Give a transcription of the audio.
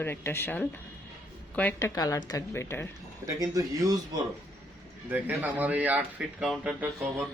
একটা শাল, কয়েকটা কালার থাকবে এটার। এটা কিন্তু হিউজ বড়। দেখেন আমার এই 8 ফিট কাউন্টারটা কভার।